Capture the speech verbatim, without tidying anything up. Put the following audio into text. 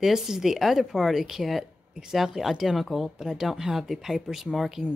This is the other part of the kit, exactly identical, but I don't have the papers marking.